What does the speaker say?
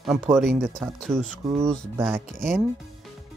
I'm putting the top two screws back in.